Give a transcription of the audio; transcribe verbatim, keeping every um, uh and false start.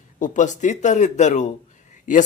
ಉಪಸ್ಥಿತರಿದ್ದರು. ಎಸ್.